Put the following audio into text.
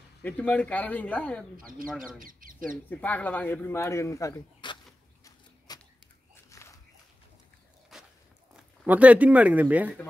8 மாடு கறவைங்களா? 5 மாடு கறவைங்க. சரி சரி, பார்க்கலாம் வாங்க எப்படி மாடுகள்னு காட்டு. மொத்தம் எத்தனை மாடுங்க தம்பி?